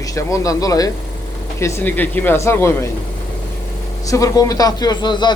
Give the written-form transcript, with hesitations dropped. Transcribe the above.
işlem. Ondan dolayı kesinlikle kimyasal koymayın. Sıfır kombi taktırıyorsanız zaten.